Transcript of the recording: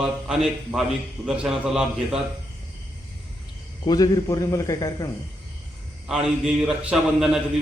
अनेक भाविक दर्शनाचा लाभ घेतात. कोजागिरी पौर्णिमेला काय कार्यक्रम आहे? आणि देवी रक्षाबंधनाच्या दिवशी.